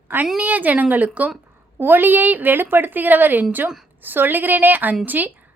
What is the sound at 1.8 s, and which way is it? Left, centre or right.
A woman's voice, right.